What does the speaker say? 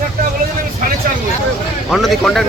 অন্যদিকে কন্ট্যাক্ট।